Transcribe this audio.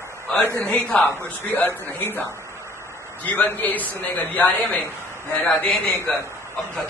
अर्थ नहीं था, कुछ भी अर्थ नहीं था। जीवन के इस सुने गलियारे में पहरा दे देकर अब थक।